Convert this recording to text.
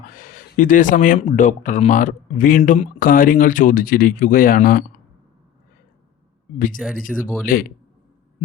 ഇതേസമയം ഡോക്ടർമാർ വീണ്ടും കാര്യങ്ങൾ ചോദിച്ചിരിക്കുകയാണ്. വിചാരിച്ചതുപോലെ.